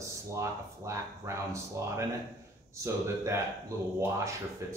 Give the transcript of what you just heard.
Slot, a flat round slot in it, so that that little washer fits.